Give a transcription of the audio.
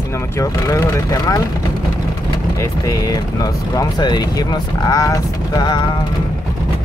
Si no me equivoco, luego de Teamal, nos vamos a dirigirnos hasta.